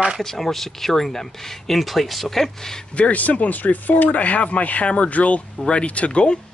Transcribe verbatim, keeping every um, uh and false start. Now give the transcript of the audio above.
Brackets and we're securing them in place, okay? Very simple and straightforward. I have my hammer drill ready to go.